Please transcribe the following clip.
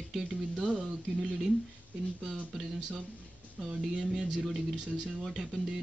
Reacted with the quinuclidine in presence of DMA at 0 degree Celsius. What happened? There